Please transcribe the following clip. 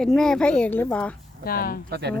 เป็นแม่พระเอกหรือเปล่า จ้า ป้าแตน